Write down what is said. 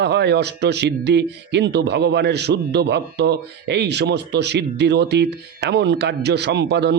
হয় অষ্টসিদ্ধি, কিন্তু ভগবানের শুদ্ধ ভক্ত এই সমস্ত সিদ্ধির অতীত এমন কার্য সম্পাদন।